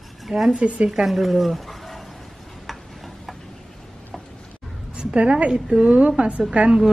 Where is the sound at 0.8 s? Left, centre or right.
Centre.